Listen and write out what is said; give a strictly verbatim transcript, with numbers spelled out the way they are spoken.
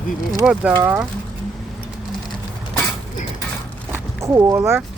Вода. Кола.